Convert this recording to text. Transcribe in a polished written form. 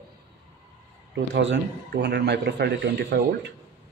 2200 microfarad 25 volt.